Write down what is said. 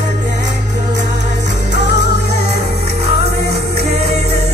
Oh yeah, I'm getting.